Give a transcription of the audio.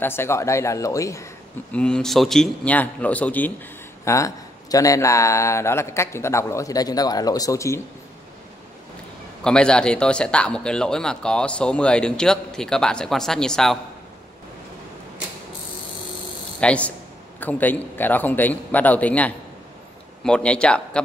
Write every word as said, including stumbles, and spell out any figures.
Ta sẽ gọi đây là lỗi số chín nha, lỗi số chín. Đó. Cho nên là đó là cái cách chúng ta đọc lỗi, thì đây chúng ta gọi là lỗi số chín. Còn bây giờ thì tôi sẽ tạo một cái lỗi mà có số mười đứng trước, thì các bạn sẽ quan sát như sau. Cái không tính, cái đó không tính, bắt đầu tính này. Một nháy chậm các.